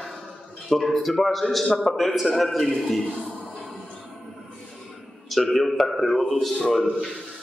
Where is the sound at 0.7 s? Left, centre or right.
Centre.